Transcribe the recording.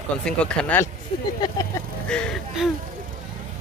Con 5 canales.